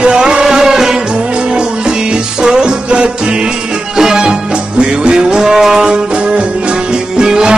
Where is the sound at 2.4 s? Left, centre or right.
Right.